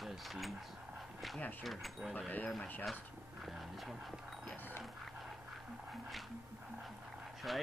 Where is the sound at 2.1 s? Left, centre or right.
Centre.